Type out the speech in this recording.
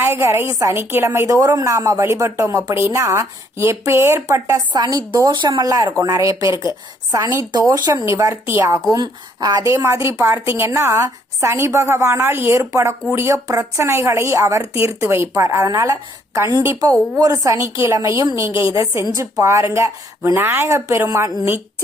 விநாயகரை சனிக்கிழமை தோறும் நாம வழிபட்டோம் அப்படின்னா எப்பேற்பட்ட சனி தோஷமெல்லாம் இருக்கும். நிறைய பேருக்கு சனி தோஷம் நிவர்த்தியாகும். அதே மாதிரி பார்த்தீங்கன்னா சனி பகவானால் ஏற்படக்கூடிய பிரச்சனைகளை அவர் தீர்த்து வைப்பார். அதனால கண்டிப்பா ஒவ்வொரு சனிக்கிழமையும் நீங்க இதை செஞ்சு பாருங்க. விநாயக பெருமான்.